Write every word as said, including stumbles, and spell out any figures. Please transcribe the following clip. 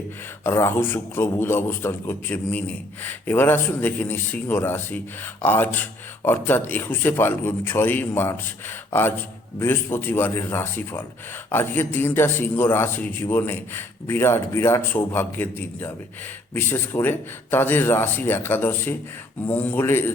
রাহু, শুক্র, বুধ অবস্থান করছে মিনে। এবার আসুন দেখে নিই সিংহ রাশি। আজ অর্থাৎ একুশে ফাল্গুন ছয়ই মার্চ, আজ বৃহস্পতিবারের রাশিফল। আজকের দিনটা সিংহ রাশির জীবনে বিরাট বিরাট সৌভাগ্যের দিন যাবে। বিশেষ করে তাদের রাশির একাদশে মঙ্গলের।